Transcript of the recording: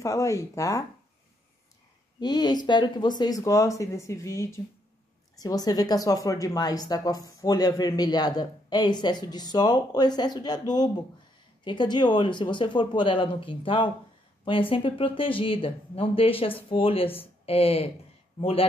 Falo aí, tá? E espero que vocês gostem desse vídeo. Se você vê que a sua flor de maio está com a folha avermelhada, é excesso de sol ou excesso de adubo. Fica de olho, se você for pôr ela no quintal, ponha sempre protegida. Não deixe as folhas molharem.